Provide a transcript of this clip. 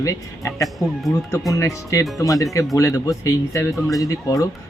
একটা খুব গুরুত্বপূর্ণ স্টেপ তোমাদেরকে বলে দেবো, সেই হিসাবে তোমরা যদি করো।